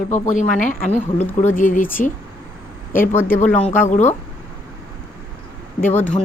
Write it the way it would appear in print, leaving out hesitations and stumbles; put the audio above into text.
অল্প পরিমাণে আমি হলুদ গুঁড়ো দিয়ে দিচ্ছি। এরপর দেবো লঙ্কা গুঁড়ো, দেবো ধনে।